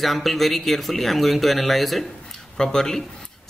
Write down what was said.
Example very carefully. I'm going to analyze it properly.